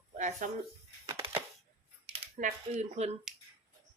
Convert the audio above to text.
สำนักอื่นเพิ่น